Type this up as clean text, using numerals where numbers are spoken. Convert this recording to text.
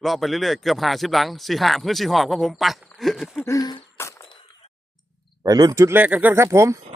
เลาะไปเรื่อยๆเกือบ50หลังสี่หามพื้นสี่หอบครับผมไป ไปรุ่นจุดแรกกันก่อนครับผม